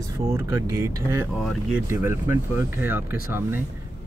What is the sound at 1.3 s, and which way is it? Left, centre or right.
Speech, centre.